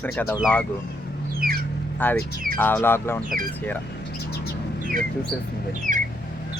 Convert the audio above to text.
కదా వ్లాగు, అది ఆ వ్లాగ్లో ఉంటుంది ఈ చీర. మీరు చూసేసింది.